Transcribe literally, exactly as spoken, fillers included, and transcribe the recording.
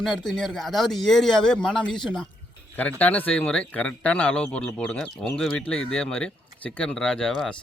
எடுத்துக்கினே இருக்கு. அதாவது ஏரியாவே மனம் வீசுண்ணா. கரெக்டான செய்முறை, கரெக்டான அளவு பொருள் போடுங்க. உங்கள் வீட்டில் இதே மாதிரி சிக்கன் ராஜாவை.